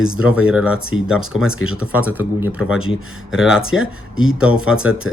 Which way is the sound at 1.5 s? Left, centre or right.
Left.